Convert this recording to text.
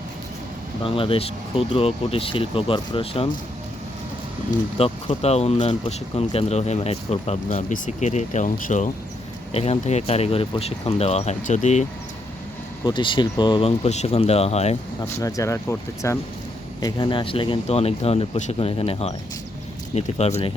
বাংলাদেশ ক্ষুদ্র ও কুটির শিল্প কর্পোরেশন দক্ষতা উন্নয়ন প্রশিক্ষণ কেন্দ্র, হেমায়েতপুর, পাবনা। বিসিকের এটা অংশ। এখান থেকে কারিগরি প্রশিক্ষণ দেওয়া হয়। যদি কুটির শিল্প এবং প্রশিক্ষণ দেওয়া হয়, আপনারা যারা করতে চান এখানে আসলে কিন্তু অনেক ধরনের প্রশিক্ষণ এখানে হয়, নিতে পারবেন।